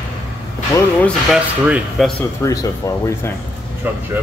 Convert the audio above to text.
What was the best three? Best of the three so far? What do you think? Chocolate chip.